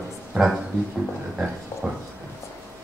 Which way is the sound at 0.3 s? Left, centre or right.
Centre.